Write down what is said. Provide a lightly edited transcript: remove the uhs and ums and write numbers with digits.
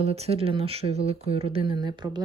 Але це для нашої великої родини не проблема.